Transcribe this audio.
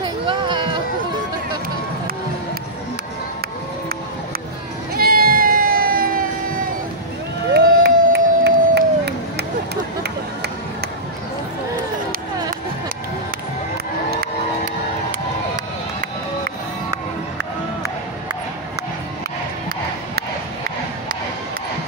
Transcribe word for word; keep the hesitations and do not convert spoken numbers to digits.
Wow.